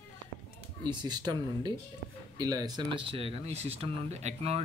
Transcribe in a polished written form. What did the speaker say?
ఈ సిస్టమ్ నుండి ఇలా SMS చేయగానే ఈ సిస్టమ్ నుండి.